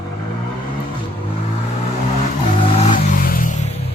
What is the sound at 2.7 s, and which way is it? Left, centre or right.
Vehicle, left.